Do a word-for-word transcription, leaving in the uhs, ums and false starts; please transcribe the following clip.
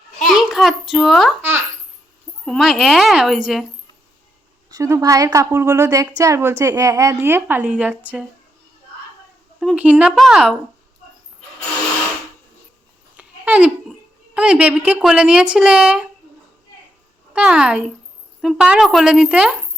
কি খাচ্ছ? উমা, এ ওই যে শুধু ভাইয়ের কাপড়গুলো দেখছে আর বলছে এ এ দিয়ে পালিয়ে যাচ্ছে। তুমি ঘৃণা পাও? হ্যাঁ, আমি বেবিকে কোলে নিয়েছিলে, তাই তুমি পারো কোলে নিতে?